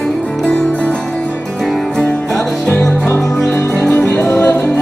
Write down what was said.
Now the sheriff come around in the middle of the